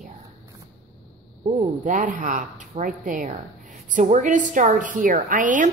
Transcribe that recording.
Ooh, that hopped right there. So we're gonna start here. I am